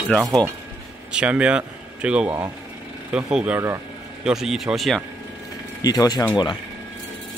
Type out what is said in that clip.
然后前边这个网跟后边这儿要是一条线，一条线过来。